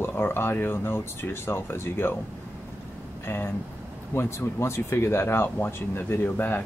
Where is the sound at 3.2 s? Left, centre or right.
Left.